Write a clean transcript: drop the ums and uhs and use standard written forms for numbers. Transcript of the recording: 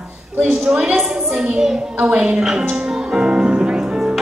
Please join us in singing Away in a Manger.